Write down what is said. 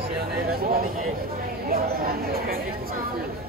Ja, nee, das ist aber nicht echt. Das ist kein echtes Gefühl.